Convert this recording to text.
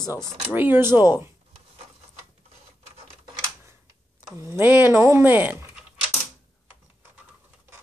I was 3 years old. Man, oh man.